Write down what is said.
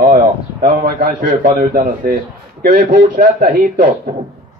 Ja, ja. Ja, man kan köpa den utan att se. Ska vi fortsätta hitåt?